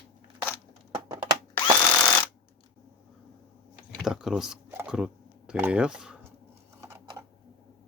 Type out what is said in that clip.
Так, розкрутив.